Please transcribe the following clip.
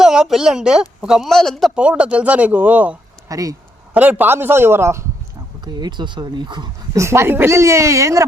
పెళ్ళి అంటే ఒక అమ్మాయిలు ఎంత పవర్ ఉంటుందో తెలుసా నీకు? హరి. అరే పామిసావు ఎవరా? నాకు ఒక ఎయిడ్స్ వస్తుంది నీకు. 10 పెళ్ళిళ్ళు ఏంద్ర?